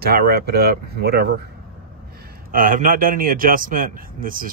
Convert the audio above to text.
Tie wrap it up, whatever. I have not done any adjustment. This is